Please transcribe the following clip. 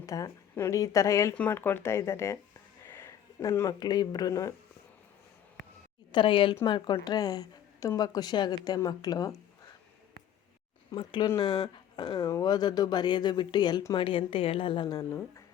ಅಂತ ನೋಡಿ, ಈ ಥರ ಎಲ್ಪ್ ಮಾಡಿಕೊಡ್ತಾ ಇದ್ದಾರೆ ನನ್ನ ಮಕ್ಕಳು ಇಬ್ಬರೂ. ಈ ಥರ ಎಲ್ಪ್ ಮಾಡಿಕೊಟ್ರೆ ತುಂಬ ಖುಷಿಯಾಗುತ್ತೆ ಮಕ್ಕಳು. ಮಕ್ಕಳನ್ನ ಓದೋದು ಬರೆಯೋದು ಬಿಟ್ಟು ಎಲ್ಪ್ ಮಾಡಿ ಅಂತ ಹೇಳಲ್ಲ ನಾನು.